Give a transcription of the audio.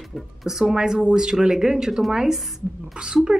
Eu sou mais o estilo elegante, eu tô mais super